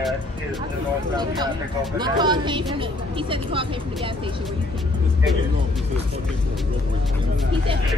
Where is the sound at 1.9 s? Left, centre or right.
Centre.